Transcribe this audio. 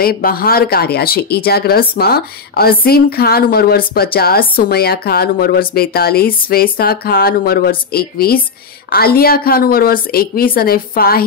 બહાર કાઢ્યા છે. ઈજાગ્રસ્તમાં અઝીમ ખાન ઉંમર વર્ષ 50, સુમૈયા ખાન ઉંમર વર્ષ 42, સ્વેસા ખાન ઉંમર વર્ષ 21, આલિયા ખાન ઉંમર વર્ષ 21 અને ફાહિમ.